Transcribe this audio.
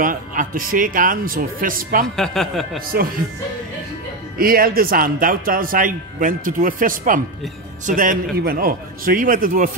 Had to shake hands or fist bump. So he held his hand out as I went to do a fist bump. So then he went, oh. So he went to do a